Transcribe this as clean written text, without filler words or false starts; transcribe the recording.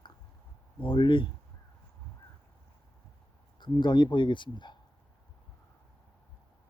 멀리 금강이 보이고 있습니다.